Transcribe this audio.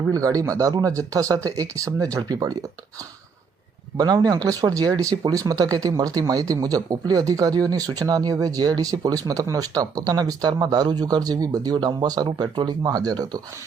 Wheel ગાડીમાં દારૂના જથ્થા સાથે એક ઇસમને ઝડપી પાડ્યો હતો. બનાવની અંકલેશ્વર જીઆઈડીસી પોલીસ મથકેથી મળતી માહિતી મુજબ, ઉપલી અધિકારીઓની સૂચના અન્વયે જીઆઈડીસી પોલીસ મથકનો સ્ટાફ પોતાના વિસ્તારમાં દારૂ, જુગાર જેવી બદીઓ ડામવા સારું પેટ્રોલિંગમાં હાજર હતો.